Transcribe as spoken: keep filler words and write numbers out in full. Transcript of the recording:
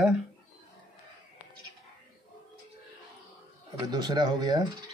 अब दूसरा हो गया।